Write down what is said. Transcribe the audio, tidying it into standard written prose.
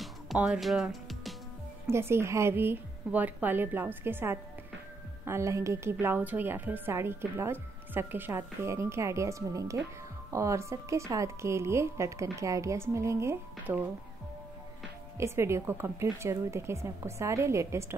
और जैसे heavy work वाले ब्लाउज़ के साथ लहंगे की ब्लाउज हो या फिर साड़ी की ब्लाउज, सबके साथ पेयरिंग के आइडियाज़ मिलेंगे और सबके साथ के लिए लटकन के आइडियाज़ मिलेंगे। तो इस वीडियो को कंप्लीट ज़रूर देखें, इसमें आपको सारे लेटेस्ट।